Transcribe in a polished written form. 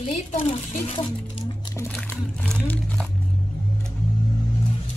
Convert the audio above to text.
Mochito.